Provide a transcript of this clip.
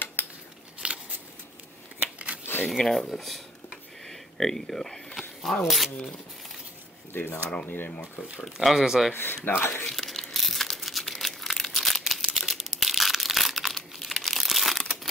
Here, you can have this. There you go. I want it. Dude, no, I don't need any more code cards. I was gonna say. No.